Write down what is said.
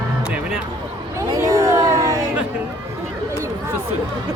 เหนื่อยไหมเนี่ย ไม่เหนื่อย สุดๆ